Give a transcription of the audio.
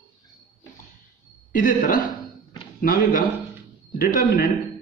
ಇದೇ ಥರ ನಾವೀಗ ಡಿಟರ್ಮಿನೆಂಟ್.